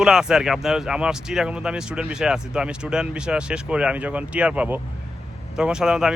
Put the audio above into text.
আছে আর কি। আপনার আমার স্টিল এখন পর্যন্ত আমি স্টুডেন্ট বিষয়ে আছি। তো আমি স্টুডেন্ট বিষয় শেষ করে আমি যখন টিআর পাবো, তখন সাধারণত আমি